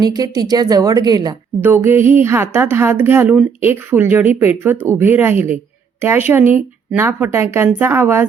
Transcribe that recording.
अनिकेत तिच्या जवळ गेला. दोघेही हातात हात घालून एक फुलझडी पेटवत उभे राहिले. त्या क्षणी ना फटाक्यांचा आवाज.